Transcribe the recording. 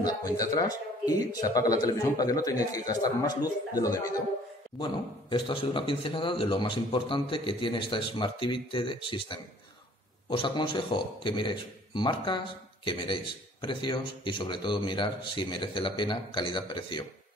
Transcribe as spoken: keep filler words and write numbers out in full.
Una cuenta atrás y se apaga la televisión para que no tenga que gastar más luz de lo debido. Bueno, esto ha sido una pincelada de lo más importante que tiene esta Smart T V T D System. Os aconsejo que miréis marcas, que miréis precios y sobre todo mirar si merece la pena calidad-precio.